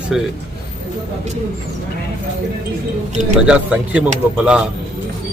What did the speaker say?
ప్రజా సంక్షేమం లోపల.